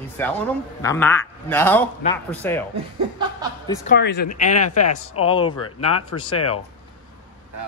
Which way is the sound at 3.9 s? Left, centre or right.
Left.